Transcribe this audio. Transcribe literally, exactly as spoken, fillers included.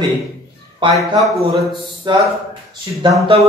पायथागोरसचा सिद्धांतावर.